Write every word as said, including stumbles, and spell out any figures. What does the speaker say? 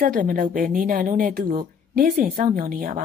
ဆက်သွယ်မလုပ်ပဲနေနိုင်လုံးတဲ့သူ့ကိုနေ့စဉ်စောင့်မျှော်နေရပါ။